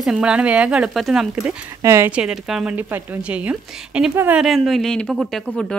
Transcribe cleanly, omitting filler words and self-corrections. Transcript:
സിമ്പിളാണ്, വേഗം എളുപ്പത്തിൽ നമുക്കിത് ചെയ്തെടുക്കാൻ വേണ്ടി പറ്റുകയും ചെയ്യും. ഇനിയിപ്പോൾ വേറെ ഒന്നുമില്ല. ഇനിയിപ്പോൾ കുട്ടികൾക്ക് ഫുഡ്.